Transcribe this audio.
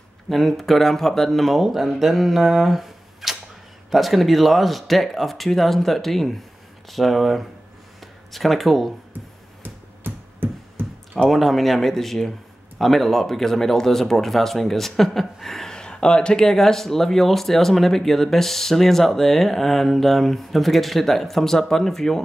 And go down, pop that in the mold, and then that's going to be the last deck of 2013. So it's kind of cool. I wonder how many I made this year. I made a lot because I made all those I brought to Fast Fingers. Alright, take care, guys. Love you all. Stay awesome and epic. You're the best zillions out there. And don't forget to click that thumbs up button if you want.